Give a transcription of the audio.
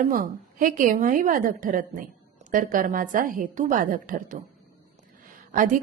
कर्म हे केव्हाही बाधक ठरत नाही, तर कर्माचा हेतू बाधक ठरतो. अधिक.